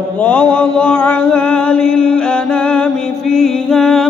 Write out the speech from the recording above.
ووضعها للأنام فيها.